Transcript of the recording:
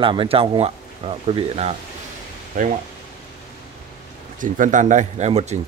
Làm bên trong không ạ? Đó, quý vị là thấy không ạ? Chỉnh phân tần đây, đây là một chỉnh.